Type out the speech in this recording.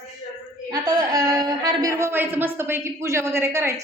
आता हारबीर ववायचं, मस्तपैकी पूजा वगैरे करायची.